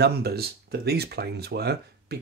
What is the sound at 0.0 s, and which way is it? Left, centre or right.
Speech, right.